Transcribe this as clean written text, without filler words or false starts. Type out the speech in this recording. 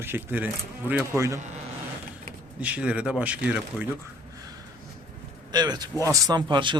Erkekleri buraya koydum. Dişileri de başka yere koyduk. Evet, bu aslan parça.